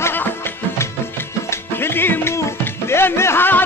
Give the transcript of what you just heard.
کلي مون ڏي نهاري.